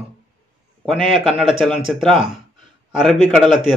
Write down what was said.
ಕೊನೆಯ ಕನ್ನಡ ಚಲನಚಿತ್ರ ಅರಬ್ಬಿ ಕಡಲ ತೀರ.